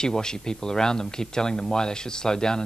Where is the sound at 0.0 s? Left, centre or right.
Centre.